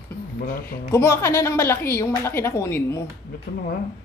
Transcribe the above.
Wala pa. Kumuha ka na ng malaki. Yung malaki na kunin mo. Ito na nga.